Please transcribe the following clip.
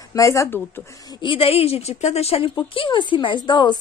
Mais adulto. E daí, gente, pra deixar ele um pouquinho assim mais doce,